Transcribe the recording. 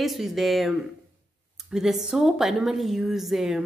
With the soap, I normally use